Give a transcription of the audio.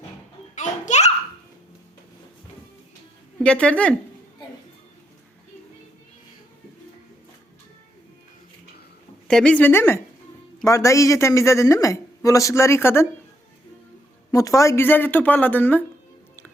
Ay gel. Getirdin. Evet. Temiz mi, değil mi? Bardağı iyice temizledin, değil mi? Bulaşıkları yıkadın. Mutfağı güzelce toparladın mı?